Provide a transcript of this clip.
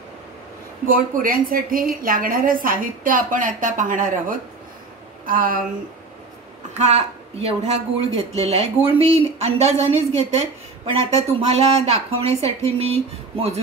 गोड पुऱ्यांसाठी लागणारं साहित्य आपण आता पाहणार आहोत. हा एवढा गूळ घेतलेला आहे. गूळ मी अंदाजानेच घेते, पण आता तुम्हाला दाखवण्यासाठी मी मोजून.